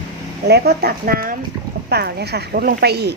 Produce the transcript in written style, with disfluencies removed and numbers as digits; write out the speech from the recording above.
แล้วก็ตักน้ำเปล่าเนี่ยค่ะลดลงไปอีก